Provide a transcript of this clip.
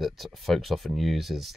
That folks often use is